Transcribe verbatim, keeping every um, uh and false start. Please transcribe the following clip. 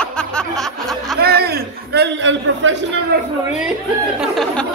Hey, el, el professional referee.